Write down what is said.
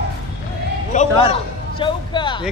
4. चौका.